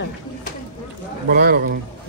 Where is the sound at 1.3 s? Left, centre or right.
Right.